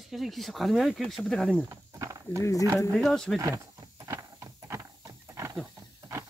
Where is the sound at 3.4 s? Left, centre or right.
Right.